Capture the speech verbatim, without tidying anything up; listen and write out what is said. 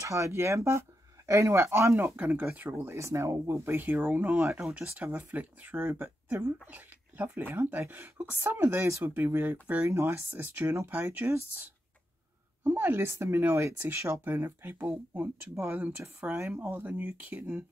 Tide Yamba. Anyway, I'm not going to go through all these now. We'll be here all night. I'll just have a flick through, but they're really lovely, aren't they? Look, some of these would be very, very nice as journal pages. I might list them in our Etsy shop, and if people want to buy them to frame. Oh, the new kitten.